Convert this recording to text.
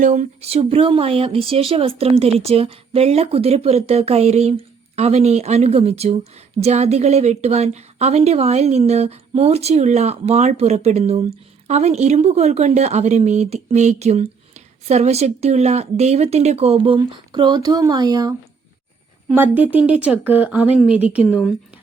ശുഭ്രവുമായ വിശേഷ വസ്ത്രം ധരിച്ച് വെള്ളക്കുതിരപ്പുറത്ത് കയറി അവനെ അനുഗമിച്ചു. ജാതികളെ വെട്ടുവാൻ അവന്റെ വായിൽ നിന്ന് മൂർച്ചയുള്ള വാൾ പുറപ്പെടുന്നു. അവൻ ഇരുമ്പുകോൽ കൊണ്ട് അവരെ മേയ്ക്കും. സർവശക്തിയുള്ള ദൈവത്തിന്റെ കോപവും ക്രോധവുമായ മദ്യത്തിന്റെ ചക്ക് അവൻ മെതിക്കുന്നു.